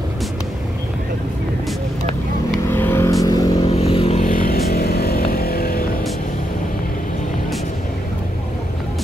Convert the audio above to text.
(no speech)